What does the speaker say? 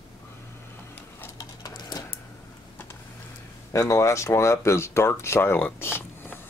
And the last one up is Dark Silence.